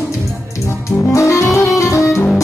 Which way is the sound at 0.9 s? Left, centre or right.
Left.